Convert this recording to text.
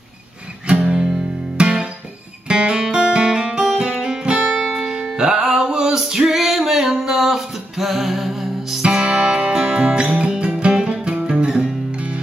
I was dreaming of the past.